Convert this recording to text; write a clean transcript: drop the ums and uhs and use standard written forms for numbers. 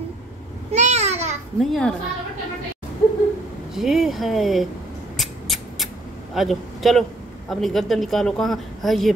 नहीं आ रहा। नहीं आ रहा। ये है, आ जाओ, चलो अपनी गर्दन निकालो। कहाँ है ये?